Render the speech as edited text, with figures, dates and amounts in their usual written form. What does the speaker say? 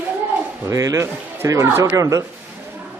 ഗുഹയിൽ ഇച്ചിരി വെളിച്ചമൊക്കെ ഉണ്ട്.